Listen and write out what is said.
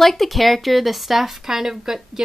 Like the character, the Steph kind of